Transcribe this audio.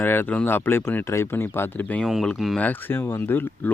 நிறைய இடத்துல வந்து அப்ளை பண்ணி ட்ரை பண்ணி பார்த்துருப்பீங்க. உங்களுக்கு மேக்ஸிமம் வந்து.